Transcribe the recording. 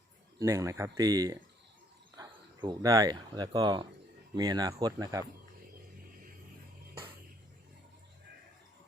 หนึ่งนะครับที่ ปลูกได้แล้วก็มีอนาคตนะครับ